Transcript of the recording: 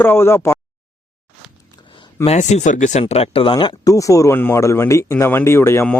மூன்றாவதாக Massey Ferguson tractor தாங்க. 241 model வண்டி. இந்த வண்டியுடைய